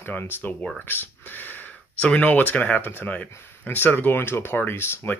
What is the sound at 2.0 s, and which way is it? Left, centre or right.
Speech, centre.